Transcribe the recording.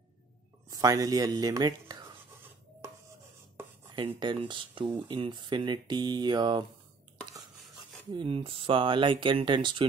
Finally, a limit n tends to infinity, like n tends to